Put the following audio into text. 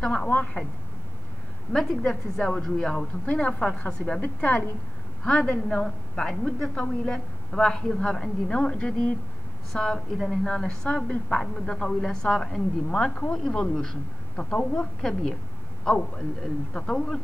مجتمع واحد، ما تقدر تتزاوج وياها وتنطينا افراد خصبة. بالتالي هذا النوع بعد مدة طويلة راح يظهر عندي نوع جديد. صار إذا هنا إيش صار؟ بعد مدة طويلة صار عندي macro evolution، تطور كبير، أو التطور.